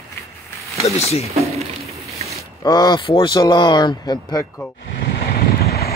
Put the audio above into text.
Let me see. Force alarm and Petco.